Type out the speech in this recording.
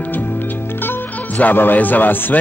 Zabava je za vas sve.